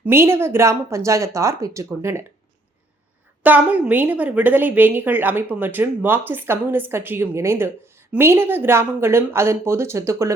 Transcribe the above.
மீனவ கிராம பஞ்சாயத்தார் பெற்றுக் கொண்டனர். தமிழ் மீனவர் விடுதலை வேங்கைகள் அமைப்பு மற்றும் மார்க்சிஸ்ட் கம்யூனிஸ்ட் கட்சியும் இணைந்து மீனவ கிராமங்களும் அதன் பொது சொத்துக்களும்.